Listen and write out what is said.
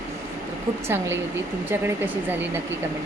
तर खूप चांगली होती. तुमच्याकडे कशी झाली नक्की कमेंट.